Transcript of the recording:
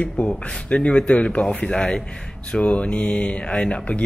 Tipu. So ni betul depan office I. So ni I nak pergi.